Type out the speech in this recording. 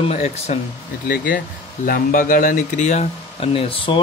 Action એટલે કે લાંબા ગાળાની ક્રિયા અને શોર્ટ.